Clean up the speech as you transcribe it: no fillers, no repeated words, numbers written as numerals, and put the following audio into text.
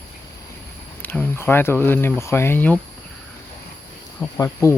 ถ้าเป็นควายตัวอื่นนี่บ่ค่อยให้ยุบ เขาควายปู